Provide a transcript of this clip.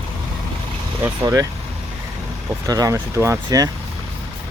O, sorry. Powtarzamy sytuację.